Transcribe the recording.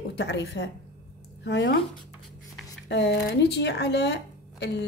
وتعريفها. هاي نجي على.